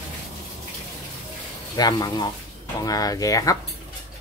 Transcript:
Ram mặn ngọt, còn ghẹ hấp.